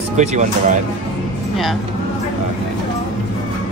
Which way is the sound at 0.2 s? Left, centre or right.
Centre.